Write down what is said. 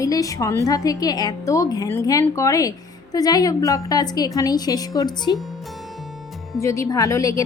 নইলে সন্ধ্যা থেকে এত ঘ্যান ঘ্যান করে। তো যাই হোক, ব্লগটা আজকে এখানেই শেষ করছি। যদি ভালো লেগে